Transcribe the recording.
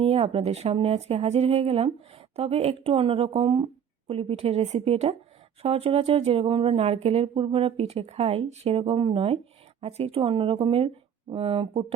নিয়ে আপনাদের সামনে আজকে হাজির হয়ে গেলাম। তবে একটু অন্যরকম পুলি পিঠের রেসিপি এটা। সচরাচর যেরকম আমরা নারকেলের পুরভরা পিঠে খাই সেরকম নয়, আজকে একটু অন্যরকমের পুরটা।